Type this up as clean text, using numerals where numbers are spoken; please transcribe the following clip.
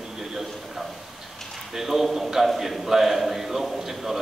เยอะๆนะครับ ในโลกของการเปลี่ยนแปลงในโลกของเทคโนโล